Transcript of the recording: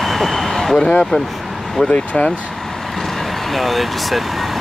What happened? Were they tense? No, they just said.